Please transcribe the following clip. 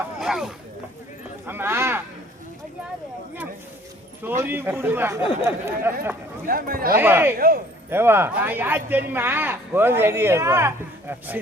ஆமா, சொறி போடுவேன். ஏவா. நான் யார் தெரியுமா? குழந்தை அடியாப்பா.